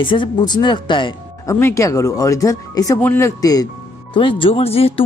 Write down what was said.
ऐसे पूछने लगता है अब मैं क्या करूँ। और इधर ऐसा बोलने लगते हैं तुम्हें जो मर्जी है तुम।